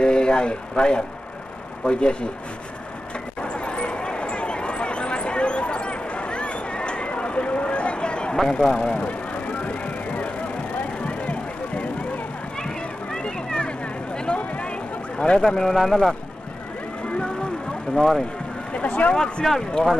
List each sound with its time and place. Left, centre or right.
0.0 s a man's voice: left
3.3 s a sound: left
8.6 s speech: left
9.0 s a sound: left
11.1 s music: left
12.5 s a sound: left
15.4 s a man's voice: centre
17.9 s speech: centre
18.7 s speech: left
19.4 s a man's voice: centre